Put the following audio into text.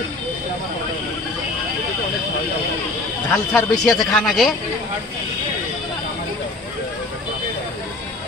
ঝাল ছাড় বেশি আছে, খান আগে।